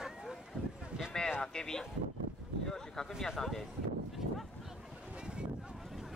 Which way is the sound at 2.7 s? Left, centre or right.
Centre.